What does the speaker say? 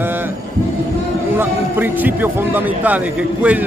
Un principio fondamentale che è quello.